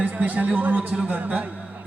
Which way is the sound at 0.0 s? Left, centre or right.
Right.